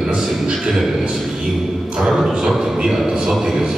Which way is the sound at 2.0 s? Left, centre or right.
Centre.